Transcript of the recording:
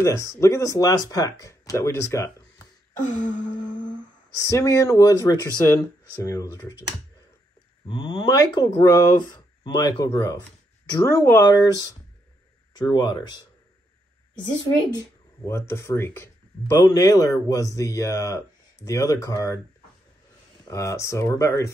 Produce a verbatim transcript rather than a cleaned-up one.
This. Look at this last pack that we just got. Uh, Simeon Woods Richardson. Simeon Woods Richardson. Michael Grove. Michael Grove. Drew Waters. Drew Waters. Is this rigged? What the freak? Bo Naylor was the uh, the other card. Uh, so we're about ready to